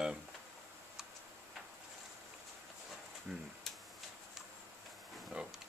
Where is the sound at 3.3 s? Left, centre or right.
Centre.